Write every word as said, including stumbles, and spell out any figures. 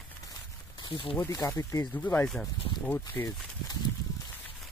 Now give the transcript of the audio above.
ये बहुत ही काफ़ी तेज़ धूप है भाई साहब, बहुत तेज़।